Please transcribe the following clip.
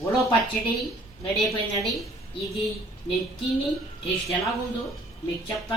ఉలవ పచ్చడి రెడీ అయిపోయిందండి. ఇది నేను తిని టేస్ట్ ఎలా ఉందో మీకు చెప్తాను.